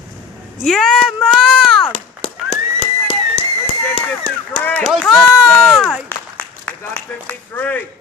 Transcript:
Yeah, Mom! 53. Go 60! Hi! It's on 53.